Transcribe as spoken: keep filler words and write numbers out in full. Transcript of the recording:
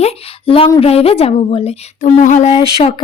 Long ড্রাইভে যাব বলে। তো মহালয়ার সকাল।